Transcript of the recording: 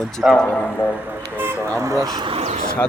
বঞ্চিত করেনি। আমরা।